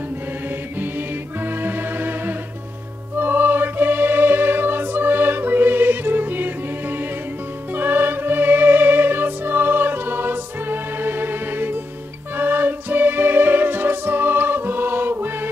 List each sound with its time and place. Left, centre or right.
0.7 s music: right